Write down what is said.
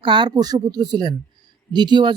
কার পোষ্যপুত্র ছিলেন? দ্বিতীয়।